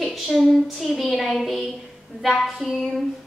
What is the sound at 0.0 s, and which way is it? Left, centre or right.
A woman's voice, centre.